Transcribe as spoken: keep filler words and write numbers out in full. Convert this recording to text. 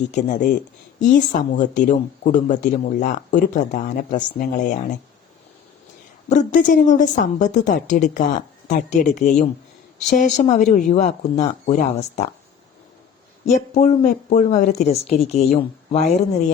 ക്കുന്നത് ഈ സമൂഹത്തിലും കുടുംബത്തിലുമുള്ള ഒരു പ്രധാന പ്രശ്നങ്ങളെയാണ്. വൃദ്ധജനങ്ങളുടെ സമ്പത്ത് തട്ടിയെടുക്ക തട്ടിയെടുക്കുകയും ശേഷം അവരെ ഒഴിവാക്കുന്ന ഒരവസ്ഥ. എപ്പോഴും എപ്പോഴും അവരെ തിരസ്കരിക്കുകയും വയറു നിറയെ.